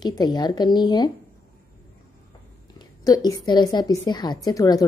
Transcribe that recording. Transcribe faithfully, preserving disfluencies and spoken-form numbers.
की तैयार करनी है। तो इस तरह से आप इसे हाथ से थोड़ा थोड़ा।